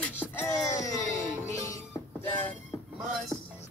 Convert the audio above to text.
Hey, need that much.